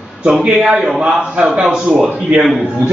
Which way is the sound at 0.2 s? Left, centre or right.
Right.